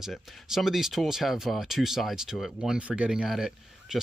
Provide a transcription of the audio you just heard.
Some of these tools have two sides to it, one for getting at it just